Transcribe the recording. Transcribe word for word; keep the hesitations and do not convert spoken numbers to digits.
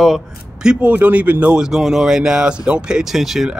People don't even know what's going on right now, so don't pay attention.